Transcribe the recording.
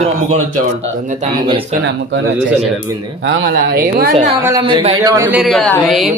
అమ్ముకొని వచ్చావంట. దొంగతనం చేసుకొని అమ్ముకొని వచ్చేసావు. మళ్ళా ఏమన్నా మళ్ళా మీరు బయటకు వెళ్ళారు కదా, ఏం.